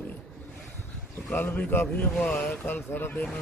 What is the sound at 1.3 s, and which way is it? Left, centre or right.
Speech, left.